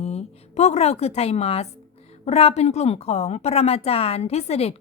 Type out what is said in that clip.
พวกเราคือไทมัส เราเป็นกลุ่มของปรมาจารย์ที่เสด็จ